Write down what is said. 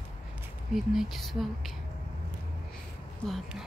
Видно эти свалки. Ладно.